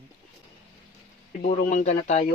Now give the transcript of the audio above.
Burong mangga na tayo.